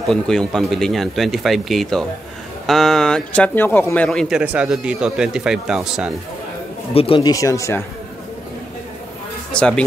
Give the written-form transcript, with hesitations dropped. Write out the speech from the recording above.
Ipon ko yung pambili niyan. 25K to. Chat nyo ko kung mayroong interesado dito, 25,000. Good condition siya. Sabi